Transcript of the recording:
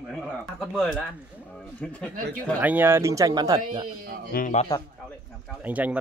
À, con 10 là ăn. Anh Đinh Tranh bán thật. Dạ. Ừ, bán thật. Anh Tranh.